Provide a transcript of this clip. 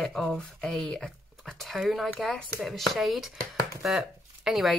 Of a tone, I guess, a bit of a shade. But anyway,